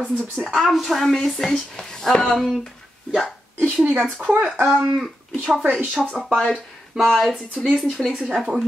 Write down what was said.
Das sind so ein bisschen abenteuermäßig. Ja, ich finde die ganz cool. Ich hoffe, ich schaffe es auch bald mal, sie zu lesen. Ich verlinke es euch einfach unten.